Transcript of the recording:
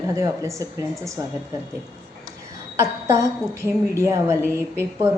देव आपल्या सगळ्यांचं स्वागत करते. आत्ता कुठे मीडियावाले, पेपर.